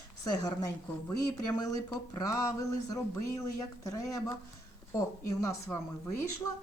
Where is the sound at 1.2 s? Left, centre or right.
Centre.